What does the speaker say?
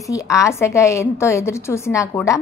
ఆశగా ఎంతో ఎదురు చూసినా కూడా.